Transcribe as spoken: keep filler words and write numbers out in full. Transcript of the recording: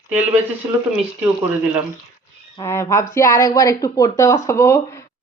তেল বেঁচেছিল তো মিষ্টিও করে দিলাম। হ্যাঁ, ভাবছি আর একবার একটু পড়তে বসাবো।